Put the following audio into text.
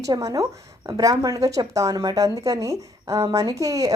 మనం బ్రాహ్మణుగా చెప్తాం అనమాట. అందుకని మనకి.